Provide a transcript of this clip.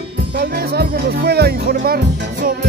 Tal vez algo nos pueda informar sobre